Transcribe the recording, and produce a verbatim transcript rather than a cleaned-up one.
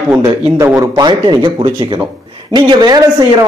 உண்டு. இந்த ஒரு பாயிண்ட்டை நீங்க குறிச்சிக்கணும். நீங்க வேலை செய்யற.